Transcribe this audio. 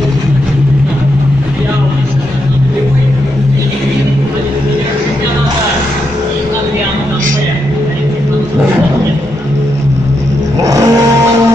И Адриан Тамбе.